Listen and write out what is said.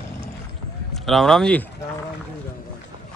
Ram Ram ji. Ram Ram ji, Ram Ram.